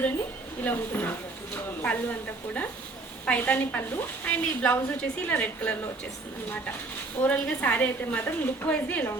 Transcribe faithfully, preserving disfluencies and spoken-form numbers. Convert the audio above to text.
చూడండి, ఇలా ఉంటుంది పళ్ళు అంతా కూడా పైథానీ పళ్ళు. అండ్ ఈ బ్లౌజ్ వచ్చేసి ఇలా రెడ్ కలర్లో వచ్చేస్తుంది అనమాట. ఓవరాల్గా శారీ అయితే మాత్రం లుక్ వైజ్గా ఇలా.